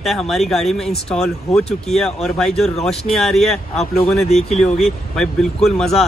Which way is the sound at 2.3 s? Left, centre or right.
Centre.